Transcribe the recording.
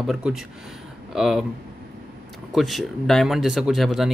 पर कुछ डायमंड जैसा कुछ है, पता नहीं।